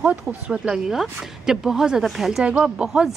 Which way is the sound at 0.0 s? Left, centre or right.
Centre.